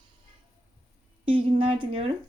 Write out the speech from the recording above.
İyi günler diliyorum.